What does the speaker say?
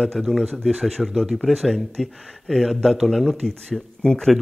Ad uno dei sacerdoti presenti e ha dato la notizia.